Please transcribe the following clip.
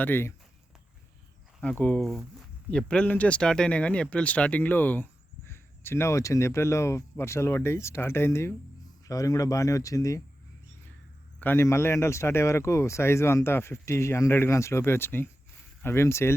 సారి నాకు ఏప్రిల్ నుంచే స్టార్ట్ అయినాయి, కానీ ఏప్రిల్ స్టార్టింగ్లో చిన్నగా వచ్చింది. ఏప్రిల్లో వర్షాలు పడ్డాయి, స్టార్ట్ అయింది, ఫ్లవరింగ్ కూడా బాగానే వచ్చింది. కానీ మళ్ళీ ఎండలు స్టార్ట్ అయ్యే వరకు సైజు అంతా 50-100 గ్రామ్స్ లోపే వచ్చినాయి. అవేం సేల్.